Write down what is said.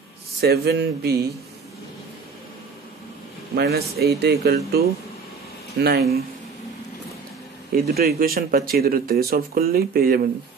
7b minus 8 equal to 9। এই দুটো equation পাচ্ছি, এই দুটোর থেকে সলভ করলেই পেয়ে যাবেন।